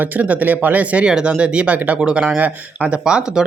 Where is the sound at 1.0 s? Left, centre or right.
Centre.